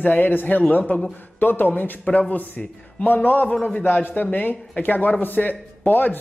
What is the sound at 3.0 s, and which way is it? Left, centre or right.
Speech, left.